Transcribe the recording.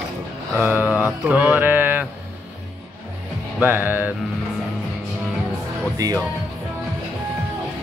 Attore. Beh, oddio.